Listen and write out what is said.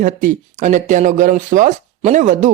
હતી અને તેનો ગરમ શ્વાસ મને વધુ.